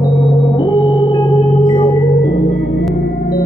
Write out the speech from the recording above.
Yo.